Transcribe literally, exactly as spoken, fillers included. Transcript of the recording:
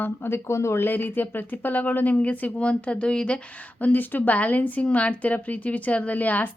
ಅದಕ್ಕೊಂದು ಒಳ್ಳೆ ರೀತಿಯ ಪ್ರತಿಫಲಗಳು ನಿಮಗೆ ಸಿಗುವಂಥದ್ದು ಇದೆ. ಒಂದಿಷ್ಟು ಬ್ಯಾಲೆನ್ಸಿಂಗ್ ಮಾಡ್ತೀರಾ ಪ್ರೀತಿ ವಿಚಾರದಲ್ಲಿ. ಆಸ್ತಿ.